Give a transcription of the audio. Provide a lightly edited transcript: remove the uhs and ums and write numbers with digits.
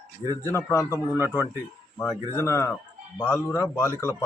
గిరిజన ప్రాంతంలో ఉన్నటువంటి మా గిరిజన బాలుర బాలికల.